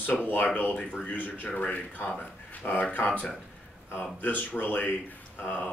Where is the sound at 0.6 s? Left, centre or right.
Left.